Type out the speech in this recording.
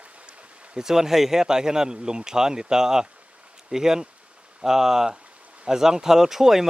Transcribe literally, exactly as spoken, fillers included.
Tichuan hei hetah hian an lum thla a ni ta a, tihian ah a zang thal thuai.